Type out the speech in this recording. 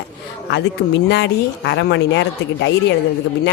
அதுக்கு முன்னாடி அரை மணி நேரத்துக்கு டைரி எழுதுறதுக்கு முன்னாடி.